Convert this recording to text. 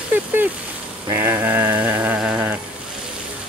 Beep, beep.